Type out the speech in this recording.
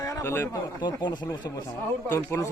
তাহলে তোর 15-16 বছর বয়স আমার। তখন 15।